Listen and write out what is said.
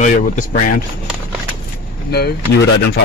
Familiar with this brand? No. You would identify